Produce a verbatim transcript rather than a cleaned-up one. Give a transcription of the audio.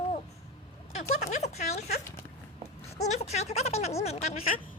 อ่ะเทียบกับหน้าสุดท้ายนะคะ นี่หน้าสุดท้ายเขาก็จะเป็นแบบนี้เหมือนกันนะคะ